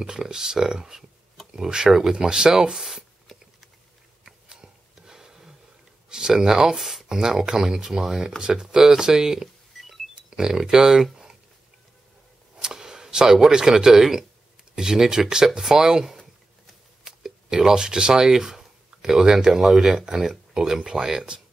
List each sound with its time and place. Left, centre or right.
0.0 s speech: centre
2.1 s speech: right
2.7 s a sound: centre
4.2 s a sound: centre
6.0 s speech: centre
6.8 s speech: centre
7.1 s speech: centre
9.8 s a sound: centre
10.4 s speech: centre
12.5 s speech: centre